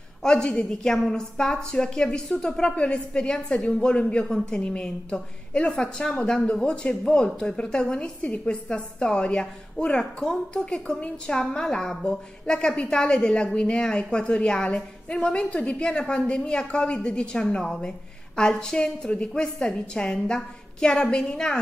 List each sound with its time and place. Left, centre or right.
0.2 s a woman's voice: centre